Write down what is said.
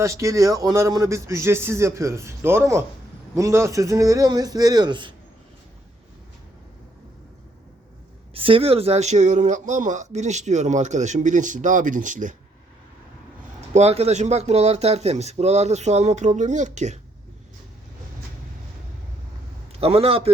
Geliyor. Onarımını biz ücretsiz yapıyoruz. Doğru mu? Bunda sözünü veriyor muyuz? Veriyoruz. Seviyoruz her şeye yorum yapma ama bilinçli diyorum arkadaşım. Bilinçli. Daha bilinçli. Bu arkadaşım bak buralar tertemiz. Buralarda su alma problemi yok ki. Ama ne yapıyor?